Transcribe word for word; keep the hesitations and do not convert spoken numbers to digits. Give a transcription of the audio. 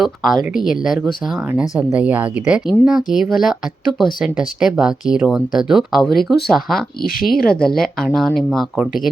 Already ಎಲ್ಲರಿಗೂ ಸಹ ಹಣ ಸಂದಾಯ ಆಗಿದೆ. ಇನ್ನ ಕೇವಲ ಹತ್ತು ಪರ್ಸೆಂಟ್ ಅಷ್ಟೇ ಬಾಕಿ ಇರುವಂತದ್ದು. ಅವರಿಗೂ ಸಹ ಈ ಶೀಘ್ರದಲ್ಲೇ ಹಣ ನಿಮ್ಮ ಅಕೌಂಟಿಗೆ.